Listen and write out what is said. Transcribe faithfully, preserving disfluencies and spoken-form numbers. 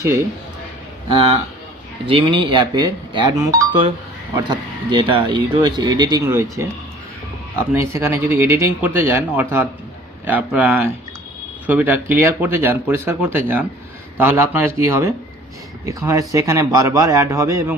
Remini অ্যাপের add মুক্ত, অর্থাৎ যেটা ই রয়েছে, এডিটিং রয়েছে, আপনি সেখানে যদি এডিটিং করতে যান, অর্থাৎ আপনার ছবিটা ক্লিয়ার করতে যান, পরিষ্কার করতে যান, তাহলে আপনার কী হবে, এখানে সেখানে বারবার অ্যাড হবে এবং।